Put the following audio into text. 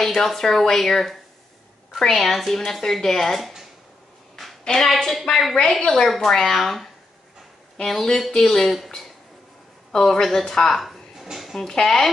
You don't throw away your crayons, even if they're dead. And I took my regular brown and loop-de-looped over the top. Okay?